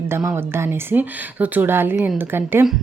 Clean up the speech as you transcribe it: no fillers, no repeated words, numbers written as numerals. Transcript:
ఇద్దామా వద్దా అనేసి. సో చూడాలి, ఎందుకంటే.